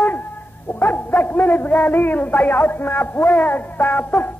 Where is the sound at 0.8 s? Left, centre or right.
Left.